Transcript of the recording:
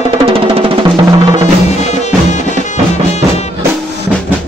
(no speech)